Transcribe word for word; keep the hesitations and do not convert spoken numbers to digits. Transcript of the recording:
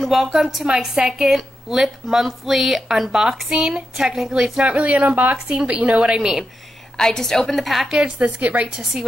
Welcome to my second Lip Monthly unboxing. Technically, it's not really an unboxing, but you know what I mean. I just opened the package. Let's get right to see